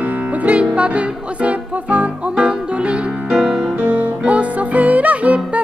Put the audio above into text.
Och krypa bur och se på fan och mandolin. Och så fyra.